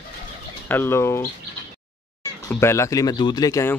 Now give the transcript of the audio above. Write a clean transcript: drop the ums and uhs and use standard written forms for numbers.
Hello, बेला के लिए मैं दूध लेके आया हूँ।